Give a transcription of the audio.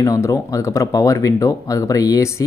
வந்துடும். அதுக்கப்புறம் power window, அதுக்கப்புறம் ஏசி.